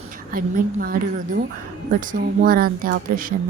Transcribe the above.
Admit ಮಾಡಿರೋದು. But ಸೋಮವಾರ ಅಂತೆ ಆಪ್ರೇಷನ್ನು.